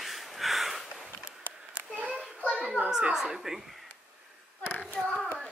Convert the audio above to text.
I'm also sleeping. Put it on.